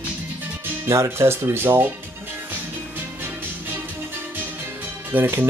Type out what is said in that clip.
Now to test the result, I'm going to connect.